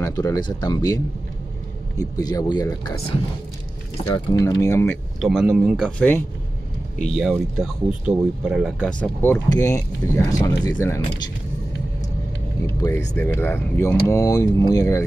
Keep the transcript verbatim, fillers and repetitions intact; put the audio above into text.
Naturaleza también. Y pues ya voy a la casa. Estaba con una amiga me, tomándome un café y ya ahorita justo voy para la casa porque pues ya son las diez de la noche. Y pues de verdad, yo muy, muy agradecido.